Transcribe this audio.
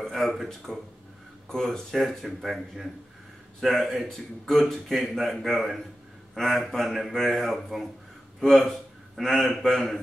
Help it to cause chest infection. So it's good to keep that going, and I find it very helpful. Plus, another bonus.